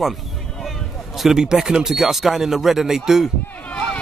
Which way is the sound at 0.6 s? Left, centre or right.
Centre.